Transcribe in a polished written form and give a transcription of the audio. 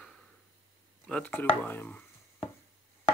Открываем.